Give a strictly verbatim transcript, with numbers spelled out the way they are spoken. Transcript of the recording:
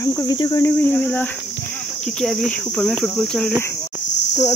हमको वीडियो करने भी नहीं मिला क्योंकि अभी ऊपर में फुटबॉल चल रहा है। तो।